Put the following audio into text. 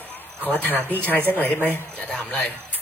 ขอถามพี่ชายสักหน่อยได้ไหม จะถามอะไร